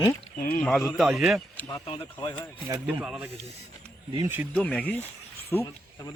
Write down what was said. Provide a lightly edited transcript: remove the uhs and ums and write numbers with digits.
মাছ ধরতে আসে। ভাত আমাদের খাওয়াই হয়। একদম। একটু আলাদা কিছু। ডিম সিদ্ধ, ম্যাগি, স্যুপ। তার মধ্যে।